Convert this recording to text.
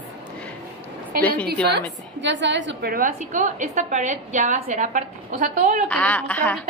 El Definitivamente. Antifaz, ya sabes, súper básico. Esta pared ya va a ser aparte. O sea, todo lo que les mostré ahorita.